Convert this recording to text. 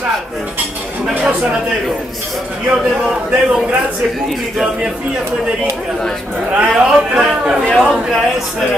Una cosa la devo, io devo un grazie pubblico a mia figlia Federica, che oltre a essere